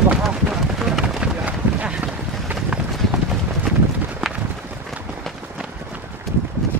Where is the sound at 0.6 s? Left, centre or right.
Centre.